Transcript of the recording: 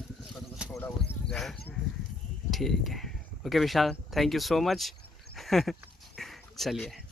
उसका तो कुछ थोड़ा बहुत ज़्यादा। ठीक है, okay Vishal, thank you so much. चलिए।